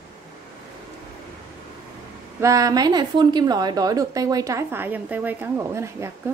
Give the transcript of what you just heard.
Và máy này full kim loại, đổi được tay quay trái phải dòng tay quay cán gỗ thế này, gạt.